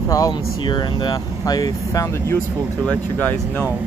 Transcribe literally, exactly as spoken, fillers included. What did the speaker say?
Problems here, and uh, I found it useful to let you guys know.